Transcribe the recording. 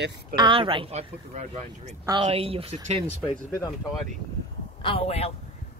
But I put the Road Ranger in. Oh, it's a 10 speed. It's a bit untidy. Oh well.